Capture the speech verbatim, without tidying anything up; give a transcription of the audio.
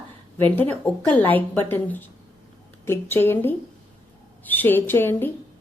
వెంటనే ఒక్క like button click చేయండి, షేర్ చేయండి.